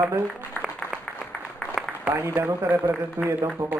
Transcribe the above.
Pani Danuta reprezentuje Dom Pomocy.